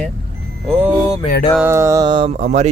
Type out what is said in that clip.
ઓ madam, અમારી.